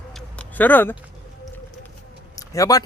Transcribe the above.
शरद, ह्या.